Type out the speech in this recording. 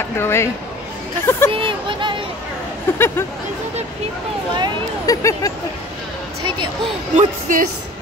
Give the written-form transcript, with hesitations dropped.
The way. Kasi, what are... There's other people. Why are you? Take it. What's this?